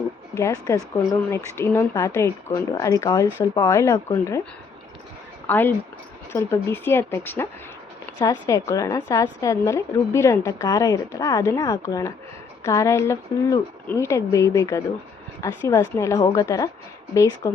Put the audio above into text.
Gas ಕಸ್ಕೊಂಡು next ಇನ್ನೊಂದು ಪಾತ್ರೆ ಇಟ್ಕೊಂಡು ಅದಕ್ಕೆ ಸ್ವಲ್ಪ ಆಯಿಲ್ ಹಾಕ್ಕೊಂಡ್ರೆ, ಆಯಿಲ್ ಸ್ವಲ್ಪ ಬಿಸಿ ಆದ ತಕ್ಷಣ ಸಾಸಿವೆ ಹಾಕ್ಕೊಳ್ಳೋಣ. ಸಾಸಿವೆ ಆದಮೇಲೆ ರುಬ್ಬಿರೋಂಥ ಖಾರ ಇರುತ್ತಲ್ಲ, ಅದನ್ನು ಹಾಕ್ಕೊಳ್ಳೋಣ. ಖಾರ ಎಲ್ಲ ಫುಲ್ಲು ನೀಟಾಗಿ ಬೇಯಬೇಕದು, ಹಸಿ ವಾಸನೆ ಎಲ್ಲ ಹೋಗೋ ಥರ. ಬೇಯಿಸ್ಕೊಬೇಕು.